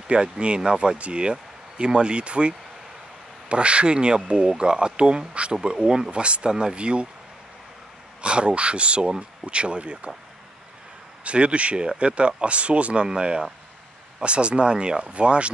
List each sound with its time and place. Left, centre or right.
0.1 s speech: right
8.2 s speech: right
11.2 s speech: right
13.0 s speech: right